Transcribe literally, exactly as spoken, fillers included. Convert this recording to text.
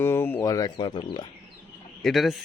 ওয়া রাহমাতুল্লাহ। এটারে।